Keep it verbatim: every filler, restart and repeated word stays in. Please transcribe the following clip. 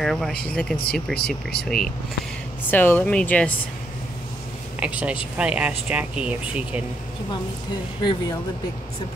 Wow, she's looking super, super sweet. So let me just, actually, I should probably ask Jackie if she can. Do you want me to reveal the big surprise?